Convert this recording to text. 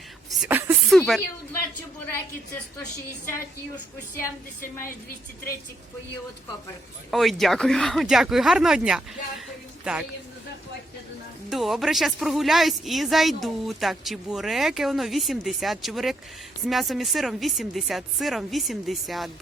Все, супер. Їв два чебуреки, це 160, юшку 70, маєш 230, поїв от коперку. Ой, дякую вам, дякую. Гарного дня. Дякую. Так. Взаємно, заходьте до нас. Добре, зараз прогуляюсь і зайду. Так, чебуреки, воно 80, чебурек з м'ясом і сиром 80, сиром 80.